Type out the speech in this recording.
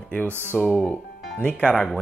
Eu sou nicaragüense.